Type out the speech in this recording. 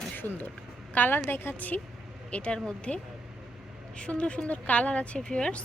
সুন্দর কালার দেখাচ্ছি, এটার মধ্যে সুন্দর সুন্দর কালার আছে ভিউয়ার্স।